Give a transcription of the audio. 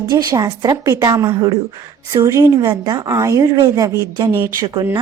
వైద్యశాస్త్ర పితామహుడు. సూర్యుని వద్ద ఆయుర్వేద విద్య నేర్చుకున్న.